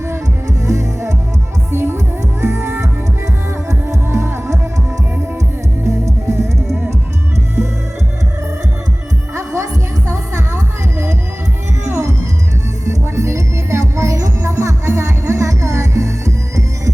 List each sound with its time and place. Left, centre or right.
0.4 s music: right
3.9 s music: right
5.8 s music: right
9.3 s music: right
12.8 s music: right